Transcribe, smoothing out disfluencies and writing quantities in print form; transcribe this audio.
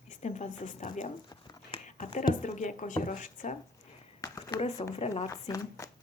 I z tym Was zostawiam. A teraz, drogie koziorożce, które są w relacji.